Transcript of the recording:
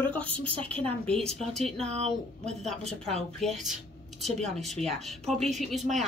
I got some second-hand bits, but I didn't know whether that was appropriate, to be honest with you. Probably if it was my